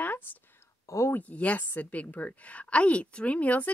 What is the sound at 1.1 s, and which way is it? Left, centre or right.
A woman's voice, left.